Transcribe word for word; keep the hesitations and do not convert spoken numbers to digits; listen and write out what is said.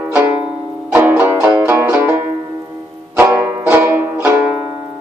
(no speech)